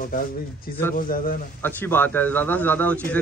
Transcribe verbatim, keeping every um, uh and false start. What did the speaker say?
वकास भाई, चीजें बहुत ज्यादा है ना। अच्छी बात है, ज्यादा से ज्यादा चीजें।